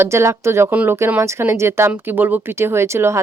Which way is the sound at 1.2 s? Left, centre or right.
Right.